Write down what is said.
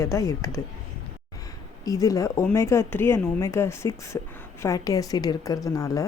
இருக்குது. இதில் omega 3 and omega 6 fatty acid இருக்கிறதுனால.